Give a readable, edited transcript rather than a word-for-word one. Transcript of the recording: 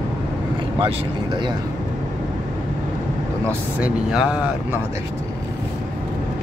A imagem linda aí, ó, do nosso semiárido nordestino.